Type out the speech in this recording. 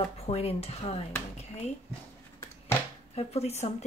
Point in time, okay? Hopefully something.